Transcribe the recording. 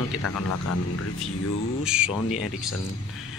Kita akan melakukan review Sony Ericsson.